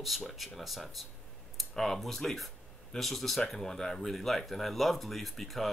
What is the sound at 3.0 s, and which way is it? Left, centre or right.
Mantra, centre.